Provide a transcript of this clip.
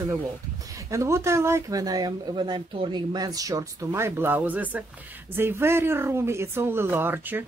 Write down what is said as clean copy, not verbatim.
In the world. And what I like when I'm turning men's shirts to my blouses, they very roomy. It's only large.